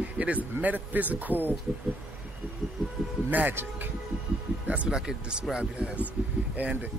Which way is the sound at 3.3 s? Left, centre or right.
Right.